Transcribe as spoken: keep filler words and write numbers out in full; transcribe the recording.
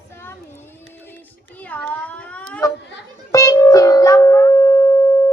মিষ্টি আম। ঠিক চিনলাম না।